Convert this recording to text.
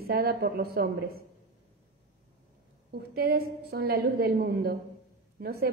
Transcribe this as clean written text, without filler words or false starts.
Por los hombres. Ustedes son la luz del mundo. No se